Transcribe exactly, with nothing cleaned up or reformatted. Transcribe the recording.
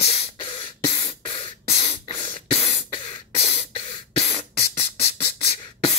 (no speech)